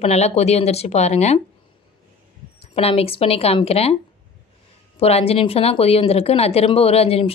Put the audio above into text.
இப்போ நல்லா கொதி வந்துருச்சு பாருங்கள். இப்போ நான் மிக்ஸ் பண்ணி காமிக்கிறேன். இப்போ ஒரு 5 நிமிஷம் தான் கொதி வந்திருக்கு. நான் திரும்ப ஒரு 5 நிமிஷம்.